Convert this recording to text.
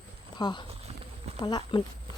พอ พอละมัน